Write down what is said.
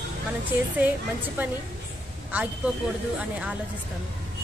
మనం చేసే మంచి పని ఆగిపోకూడదు అని ఆలోచిస్తాను.